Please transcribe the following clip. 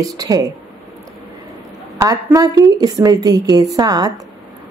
है। आत्मा की स्मृति के साथ।